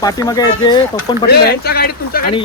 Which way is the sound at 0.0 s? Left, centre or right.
Centre.